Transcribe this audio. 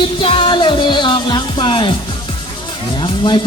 จ้าลูกนี้ออกหลังไป ยังไม่